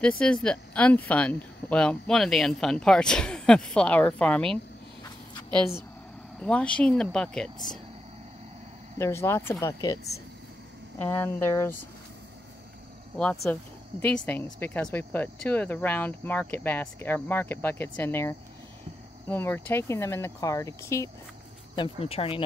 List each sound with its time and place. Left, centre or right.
0.2 s speech: centre
6.4 s speech: centre
8.9 s speech: centre
13.2 s speech: centre
21.7 s speech: left